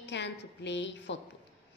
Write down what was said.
Can't play football.